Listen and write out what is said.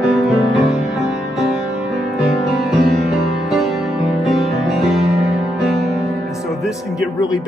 And so this can get really